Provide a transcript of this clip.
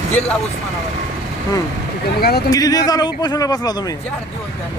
जिल्हा उस्मानाबाद. ठीक आहे, मग आता तुमची किती दिवस झालं उपोषणाला बसला तुम्ही? 4 दिवस झाले.